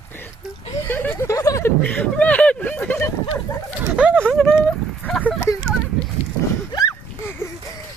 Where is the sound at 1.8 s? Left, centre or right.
Centre.